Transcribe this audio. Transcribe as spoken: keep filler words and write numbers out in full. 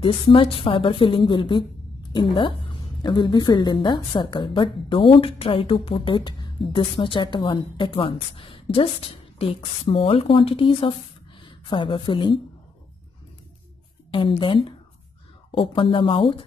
This much fiber filling will be in the will be filled in the circle, but don't try to put it this much at one at once. Just take small quantities of fiber filling and then open the mouth.